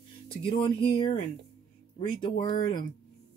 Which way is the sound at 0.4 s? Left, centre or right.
Centre.